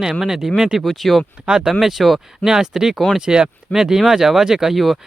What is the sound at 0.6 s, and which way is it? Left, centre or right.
Speech, right.